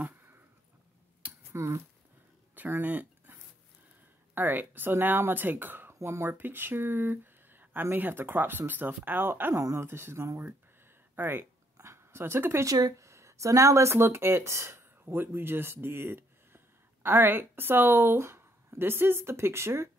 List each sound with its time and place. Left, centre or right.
1.5 s speech: right
2.5 s a sound: right
4.4 s speech: right
9.6 s speech: right
9.8 s speech: right
11.1 s speech: right
11.7 s a sound: right
12.6 s speech: right
13.0 s speech: right